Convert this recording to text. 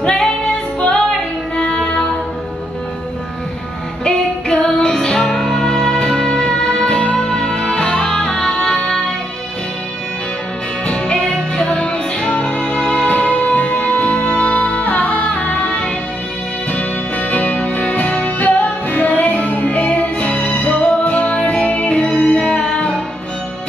Plane is boarding now. It goes high. It goes high. The plane is boarding now.